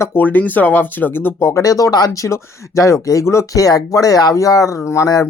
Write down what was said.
Cold ড্রিঙ্কসের অভাব ছিল, কিন্তু পকেটে তো টান ছিল। যাই হোক, এইগুলো খেয়ে একবারে আমি আর মানে।